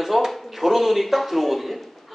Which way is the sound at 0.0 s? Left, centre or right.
Centre.